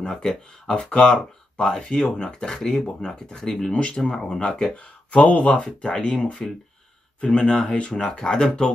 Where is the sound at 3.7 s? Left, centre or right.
Left.